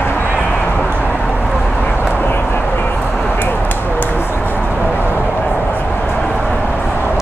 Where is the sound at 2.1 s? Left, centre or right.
Left.